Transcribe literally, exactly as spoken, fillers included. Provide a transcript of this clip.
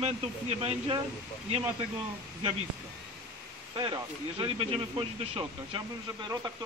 Elementów nie będzie, nie ma tego zjawiska. Teraz, jeżeli będziemy wchodzić do środka, chciałbym, żeby rota, która